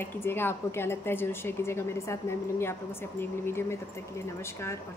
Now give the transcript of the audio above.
कीजिएगा, आपको क्या लगता है जरूर शेयर कीजिएगा मेरे साथ। मैं मिलूंगी आप लोगों से अपनी अगली वीडियो में, तब तक के लिए नमस्कार और।